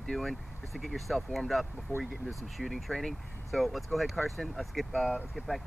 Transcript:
Doing just to get yourself warmed up before you get into some shooting training. So let's go ahead, Carson. Let's get back.